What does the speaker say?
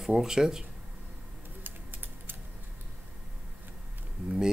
Voorgezet. Min.